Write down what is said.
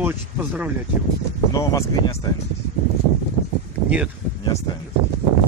Очередь поздравлять его. Но в Москве не останетесь? Нет. Не останетесь.